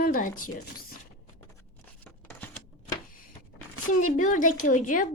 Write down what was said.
Da açıyoruz. Şimdi buradaki ucu.